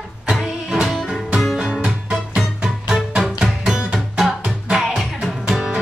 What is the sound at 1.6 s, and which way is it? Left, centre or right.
Music, right.